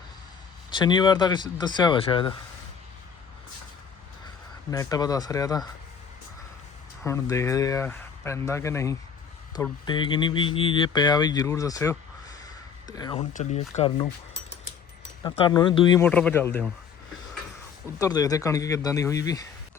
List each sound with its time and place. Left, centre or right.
0.7 s speech: centre
4.7 s speech: centre
7.0 s speech: centre
18.0 s speech: centre